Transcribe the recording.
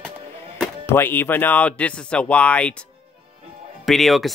But even though this is a white video.